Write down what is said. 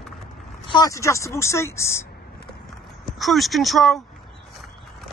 Height adjustable seats, cruise control.